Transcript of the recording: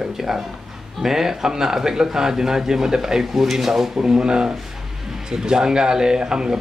Ci art bi. Mais xam naa avec le temps dinaa jéem a def ay cours yu ndaw pour mun a jàngale, xam nga.